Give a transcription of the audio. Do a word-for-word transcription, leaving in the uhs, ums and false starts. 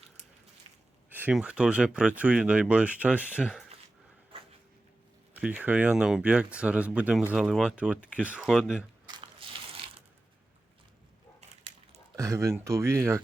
Всім, хто вже працює, дай Боже щастя. Приїхав я на об'єкт, зараз будемо заливати от такі сходи гвинтові, як.